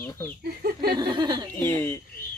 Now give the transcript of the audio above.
Y.